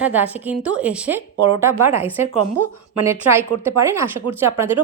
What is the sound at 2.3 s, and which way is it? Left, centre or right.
Speech, right.